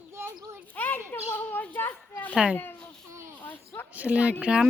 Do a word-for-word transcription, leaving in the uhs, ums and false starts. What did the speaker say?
তাই আসলে গ্রাম।